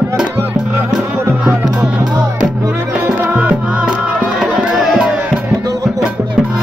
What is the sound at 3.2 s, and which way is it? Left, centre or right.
Music, centre.